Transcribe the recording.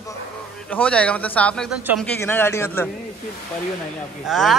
हो जाएगा, मतलब साफ ना एकदम चमकेगी ना गाड़ी मतलब। इसकी परी बनाएंगे आपकी।